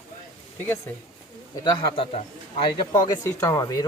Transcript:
ঠিক আছে? এটা হাতাটা, আর এটা পকেট সিস্টেম হবে।